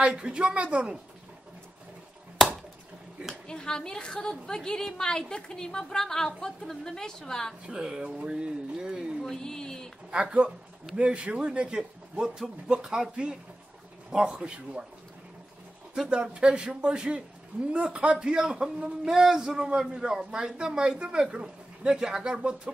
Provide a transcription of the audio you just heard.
Ай куҷо медонам? Ин ҳамир худат бигирӣ, майда кунӣ, ма бурам авқот кунам, намешава. Ака мешавӣ, не ки бо ту биқапӣ бо хушрӯй. Ту дар пешам бошӣ, нақапиям ҳам мезунам, амира майда майда мекунам. Не ки агар бо ту.